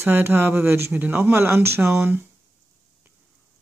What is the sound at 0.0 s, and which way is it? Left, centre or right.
A man's voice, right.